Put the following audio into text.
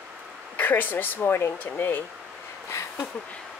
Christmas morning to me.